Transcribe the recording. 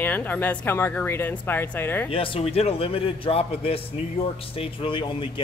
And our Mezcal Margarita inspired cider. Yeah, so we did a limited drop of this. New York State's really only